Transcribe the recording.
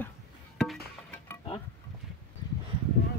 Ha?